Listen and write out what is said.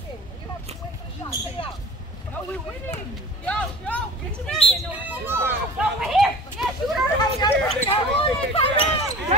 You have to wait for the shot. Check it out. No, we're winning. Yo, yo, get your man. No, right here. Yes, you heard.